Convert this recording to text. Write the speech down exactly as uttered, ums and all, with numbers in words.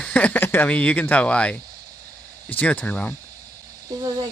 I mean, you can tell why. Is she gonna turn around?